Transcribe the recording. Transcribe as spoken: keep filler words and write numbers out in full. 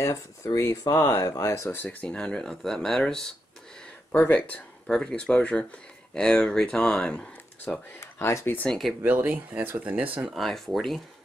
F three five, I S O sixteen hundred, not that that matters. Perfect. Perfect exposure every time. So high-speed sync capability, that's with the Nissin i forty.